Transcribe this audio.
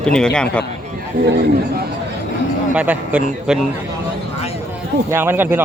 ตัวนี้ก็งามครับ ไปไปเพิ่นย่างมันกันพี่น้อง